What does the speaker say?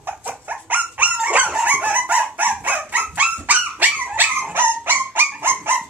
(no speech)